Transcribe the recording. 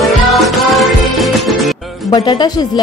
बटाटा शिजल्या.